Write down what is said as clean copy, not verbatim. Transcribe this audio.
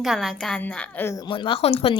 กันและกันน่ะ เออมนว่าคนคน